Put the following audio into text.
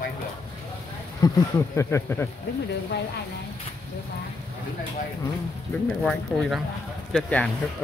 Đứng ngoài đường quay ai này? Được mà. Đứng đây quay. Ừ, đứng đây quay thôi đâu. Chết chàn.